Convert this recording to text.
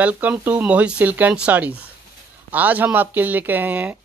Welcome to Mohit silk and sarees. आज हम आपके लिए लेके आए हैं।